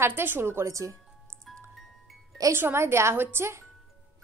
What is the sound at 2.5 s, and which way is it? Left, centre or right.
A woman's voice, right.